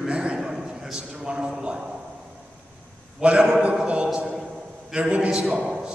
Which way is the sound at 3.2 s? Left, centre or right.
Right.